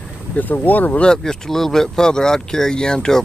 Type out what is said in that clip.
If the water was up just a little bit further, I'd carry you into a